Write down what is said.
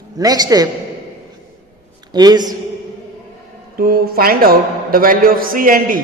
Next step is to find out the value of C and D.